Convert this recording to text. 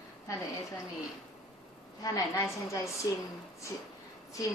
他的意思你，他奶奶现在信。